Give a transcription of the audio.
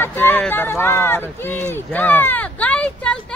दरबार की जय। गाइस चलते।